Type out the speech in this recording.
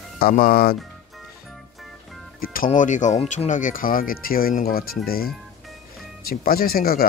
아마 이 덩어리가 엄청나게 강하게 되어 있는 것 같은데 지금 빠질 생각을.